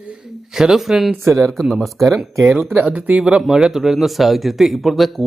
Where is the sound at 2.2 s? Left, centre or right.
Right.